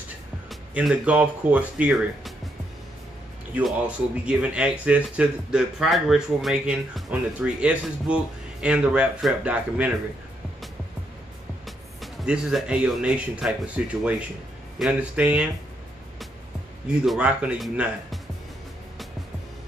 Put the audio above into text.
In the golf course theory. You'll also be given access to the progress we're making on the 3 S's book and the Rap Trap documentary. This is an AO Nation type of situation. You understand? You either rocking or you not.